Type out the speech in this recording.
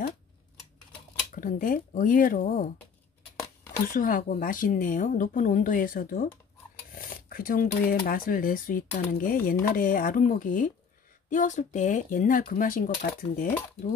그런데 의외로 구수하고 맛있네요. 높은 온도에서도 그 정도의 맛을 낼 수 있다는 게 옛날에 아루목이 띄웠을 때 옛날 그 맛인 것 같은데.